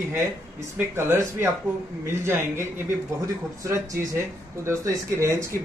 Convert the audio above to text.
है, इसमें कलर्स भी आपको मिल जाएंगे। ये भी बहुत ही खूबसूरत चीज है। तो दोस्तों इसकी रेंज की